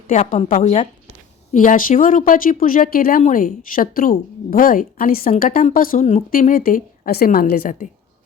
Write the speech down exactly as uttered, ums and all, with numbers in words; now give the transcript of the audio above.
ते आपण पाहूयात. या शिवरूपाची पूजा केल्यामुळे शत्रू, भय आणि संकटांपासून मुक्ती मिळते असे मानले जाते.